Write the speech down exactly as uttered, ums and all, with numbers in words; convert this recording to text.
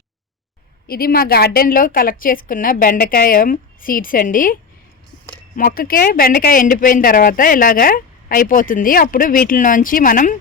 ఇది మా గార్డెన్లో కలెక్ట్ చేసుకున్న బెండకాయ సీడ్స్ అండి. మొక్కకే బెండకాయ ఎండిపోయిన తర్వాత ఇలాగా అయిపోతుంది. అప్పుడు వీటిలోంచి మనం.